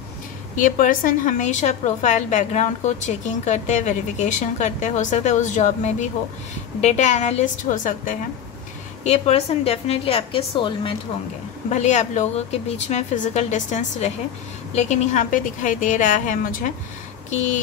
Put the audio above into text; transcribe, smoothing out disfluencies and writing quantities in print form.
ये पर्सन हमेशा profile background को चेकिंग करते हैं, वेरिफिकेशन करते हैं। हो सकता है उस जॉब में भी हो, डेटा एनालिस्ट हो सकते हैं। ये पर्सन डेफिनेटली आपके सोलमेट होंगे। भले आप लोगों के बीच में फिजिकल डिस्टेंस रहे, लेकिन यहाँ पे दिखाई दे रहा है मुझे कि।